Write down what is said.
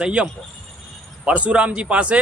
સંયમ હોય. પરશુરામજી પાસે.